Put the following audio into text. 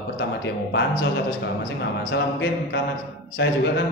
Pertama dia mau pansos atau segala macam nggak masalah. Mungkin karena saya juga kan.